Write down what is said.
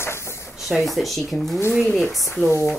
Shows that she can really explore.